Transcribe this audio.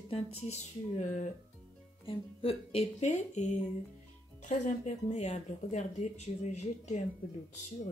C'est un tissu un peu épais et très imperméable. Regardez, je vais jeter un peu d'eau dessus.